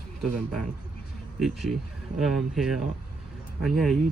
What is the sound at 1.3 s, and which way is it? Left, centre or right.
Speech, centre.